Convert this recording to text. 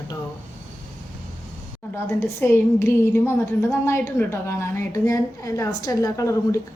കേട്ടോ. കണ്ടോ, അതിന്റെ സെയിം ഗ്രീനും വന്നിട്ടുണ്ട്. നന്നായിട്ടുണ്ട് കേട്ടോ കാണാനായിട്ട്. ഞാൻ ലാസ്റ്റ് എല്ലാ കളറും കൂടി.